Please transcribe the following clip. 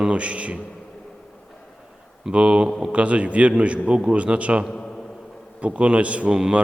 Bo okazać wierność Bogu oznacza pokonać swą